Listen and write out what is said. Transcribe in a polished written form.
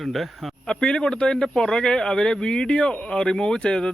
Appeal കൊടുത്തതിന്റെ പുറകെ അവരെ video remove ചെയ്തത്.